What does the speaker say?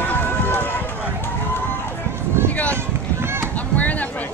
He goes, I'm wearing that for.